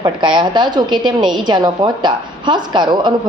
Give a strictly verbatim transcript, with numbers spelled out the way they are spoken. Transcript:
પટકાયા હતા. જોકે તેમને ઈજા ન પહોંચતા હાશકારો અનુભવ.